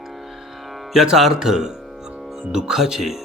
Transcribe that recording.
याचा अर्थ दुःखाचे.